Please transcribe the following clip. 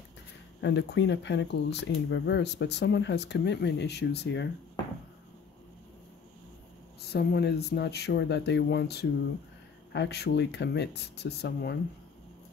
And the Queen of Pentacles in reverse, but someone has commitment issues here. Someone is not sure that they want to actually commit to someone.